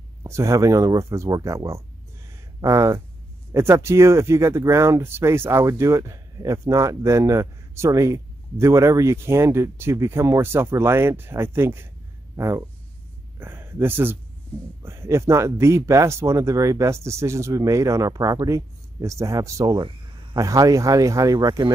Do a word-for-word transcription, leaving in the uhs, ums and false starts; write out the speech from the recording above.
So having on the roof has worked out well. Uh, it's up to you. If you got the ground space, I would do it. If not, then, uh, certainly do whatever you can to, to become more self-reliant. I think, uh, this is, if not the best, one of the very best decisions we've made on our property is to have solar. I highly, highly, highly recommend.